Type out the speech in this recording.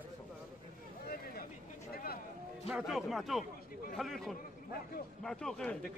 معتوق معتوق، خليه يدخل معتوق. إيه.